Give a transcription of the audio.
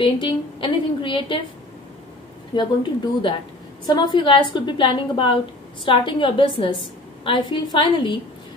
Painting, anything creative, you are going to do that. Some of you guys could be planning about starting your business. I feel finally.